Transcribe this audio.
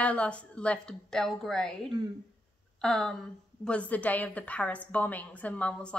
I left Belgrade was the day of the Paris bombings, and Mum was